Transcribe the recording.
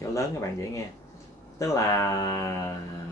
Cho lớn các bạn dễ nghe. Tức là.